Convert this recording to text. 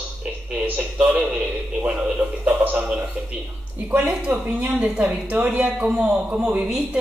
Sectores de lo que está pasando en Argentina. ¿Y cuál es tu opinión de esta victoria? ¿Cómo viviste?